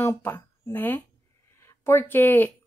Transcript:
Tampa, né? Porque